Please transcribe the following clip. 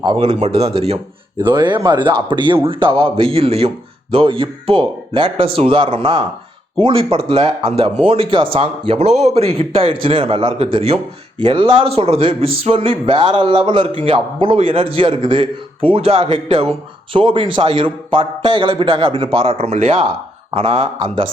அவங்களுக்கு மட்டும்தான் தெரியும். இதே மாதிரி தான் அப்படியே உல்டாவா வெயில்லையும். இதோ இப்போ லேட்டஸ்ட் உதாரணம்னா கூலி படத்தில் அந்த மோனிகா சாங் எவ்வளோ பெரிய ஹிட் ஆயிடுச்சுன்னு நம்ம எல்லாருக்கும் தெரியும். எல்லாரும் சொல்கிறது விஷுவல்லி வேற லெவலில் இருக்குங்க, அவ்வளோ எனர்ஜியாக இருக்குது. பூஜா ஹெக்டேவும் சோபின் சாகிரும் பட்டை கிளப்பிட்டாங்க அப்படின்னு பாராட்டுறோம் இல்லையா? ஆனால் அந்த